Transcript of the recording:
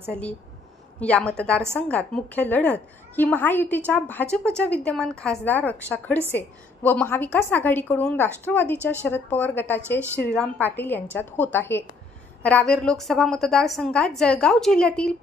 झाली. या मतदारसंघात मुख्य लढत ही महायुतीच्या भाजपच्या विद्यमान खासदार रक्षा खडसे व महाविकास आघाडीकडून राष्ट्रवादीच्या शरद पवार गटाचे श्रीराम पाटील यांच्यात होत आहे. रावेर लोकसभा मतदारसंघात जळगाव जिल्ह्यातील.